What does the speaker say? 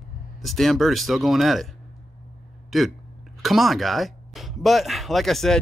This damn bird is still going at it. Dude, come on, guy. But like I said,